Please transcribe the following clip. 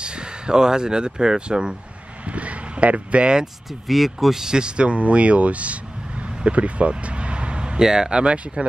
Oh, it has another pair of some advanced vehicle system wheels. They're pretty fucked. Yeah, I'm actually kind of